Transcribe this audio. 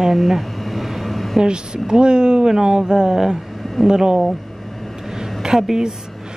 And there's glue and all the little cubbies.